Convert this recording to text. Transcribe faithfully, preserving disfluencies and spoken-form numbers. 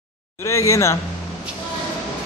Duregena.